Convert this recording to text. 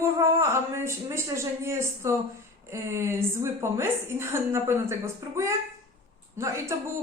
A myślę, że nie jest to zły pomysł i na pewno tego spróbuję. No i to był